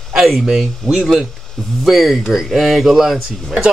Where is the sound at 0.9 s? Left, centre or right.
Centre.